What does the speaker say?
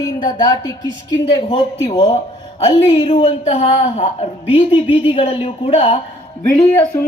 ದಾಟಿ ಕಿಷ್ಕಿಂದೆಗೆ ಹೋಗ್ತೀವೋ ಅಲ್ಲಿ ಇರುವಂತಹ ಬೀದಿ ಬೀದಿಗಳಲ್ಲಿಯೂ ಕೂಡ ಬಿಳಿಯ ಸುಣ್ಣ.